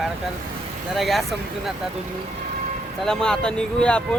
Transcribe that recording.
जरा घ्या समजून आता तुम्ही. चला मग आता निघूया आपण.